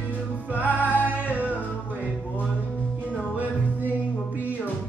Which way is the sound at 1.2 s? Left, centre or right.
Right.